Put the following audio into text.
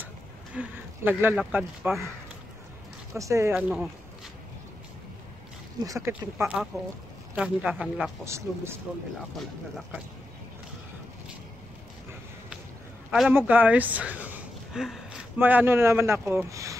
Naglalakad pa. Kasi ano, masakit yung paa ko. Dahan-dahan lang ako. Slowly, slowly lang ako naglalakad. Alam mo guys, may ano na naman ako.